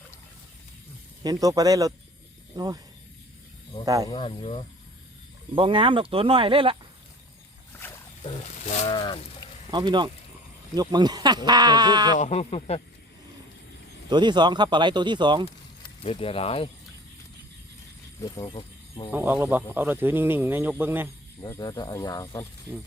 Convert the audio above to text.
เห็นตัวปลาได้แล้วโอ้ย โอ้ ตาย งามอยู่ บ่งามดอกตัวน้อยเลยล่ะ งาน เอาพี่น้อง ยกมึง ตัวที่สอง ตัวที่สองครับปลาไหลตัวที่สอง เบ็ดเดียวหลายเบ็ดของเขา เอาออกแล้วบ่เอาเราถือนิ่งๆในยกเบิ้งแน่ เดี๋ยวเอาหยาก่อน